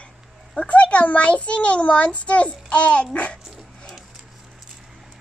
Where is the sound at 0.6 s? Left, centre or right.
Left.